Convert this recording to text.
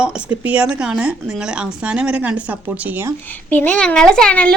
Skip ചെയ്യാതെ കാണുക, നിങ്ങൾ അവസാനം വരെ കണ്ട് സപ്പോർട്ട് ചെയ്യുക. പിന്നെ ഞങ്ങളുടെ ചാനലിൽ.